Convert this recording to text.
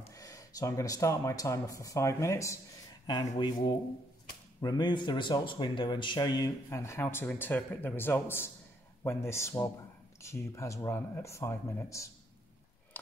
So I'm going to start my timer for 5 minutes and we will remove the results window and show you and how to interpret the results when this swab cube has run at 5 minutes.